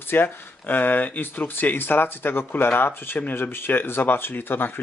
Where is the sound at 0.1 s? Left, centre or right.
Left.